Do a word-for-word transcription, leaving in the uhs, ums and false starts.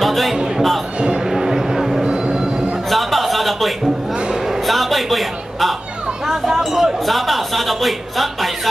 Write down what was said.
偌济啊？三百三十八，三八八啊，啊，三百三十八，三百三。